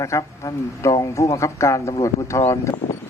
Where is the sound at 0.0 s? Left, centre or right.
Left.